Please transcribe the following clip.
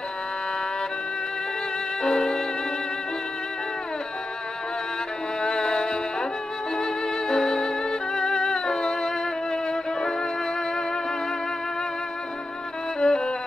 (no speech)